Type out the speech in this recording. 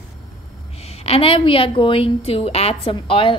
And then we are going to add some oil.